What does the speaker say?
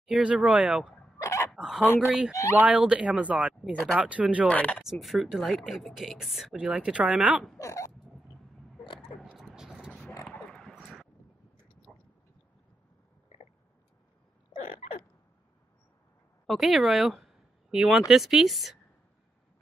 Here's Arroyo, a hungry, wild Amazon. He's about to enjoy some Fruit Delight Avicakes. Would you like to try them out? Okay, Arroyo, you want this piece?